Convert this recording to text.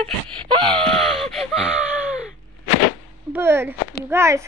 But you guys.